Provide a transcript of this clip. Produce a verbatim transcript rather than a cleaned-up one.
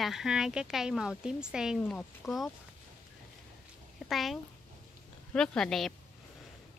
Là hai cái cây màu tím sen, một cốt, cái tán rất là đẹp.